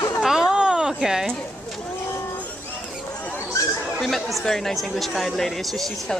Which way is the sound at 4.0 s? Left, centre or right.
Centre.